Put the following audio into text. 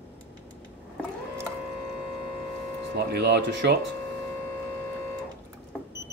Slightly larger shot.